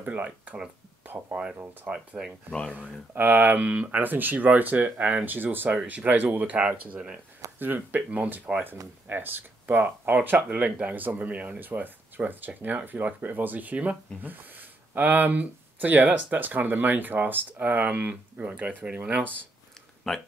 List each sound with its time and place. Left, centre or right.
0.0 s speech: right
2.7 s speech: right
6.4 s speech: right
7.5 s speech: right
8.6 s speech: right
10.9 s speech: right
20.1 s speech: centre